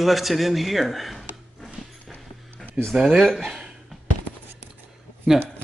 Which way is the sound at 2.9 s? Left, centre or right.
Centre.